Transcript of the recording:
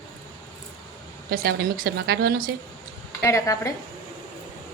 પછી આપણે મિક્સરમાં કાઢવાનું છે. ડાયરેક્ટ આપણે.